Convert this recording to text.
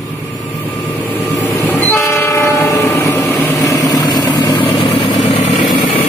(no speech)